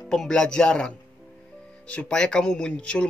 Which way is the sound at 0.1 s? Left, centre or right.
Centre.